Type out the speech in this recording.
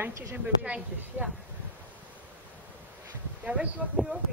Handjes en beweging. Handjes, ja. Ja, weet je wat nu ook